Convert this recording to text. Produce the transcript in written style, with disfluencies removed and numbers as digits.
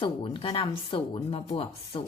0 ก็นำ 0 มาบวก